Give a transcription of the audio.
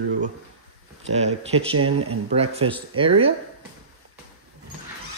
Through the kitchen and breakfast area.